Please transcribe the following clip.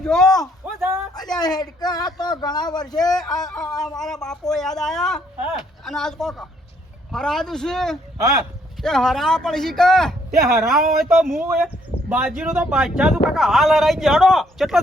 જો. શું છે? અલ્યા હેડકા, આ તો ઘણા વર્ષે આ મારા બાપો યાદ આયા. અને આજ કોક હરાદ છે. તે હરા પડશે કે? તે હરાવો હોય તો હું એ બાજીનો તો બાદશાહ છું કાકા, હાલ હરાઈ ગયા. હેડો, કેટલો.